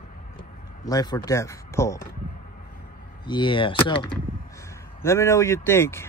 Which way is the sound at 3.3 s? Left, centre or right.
Centre.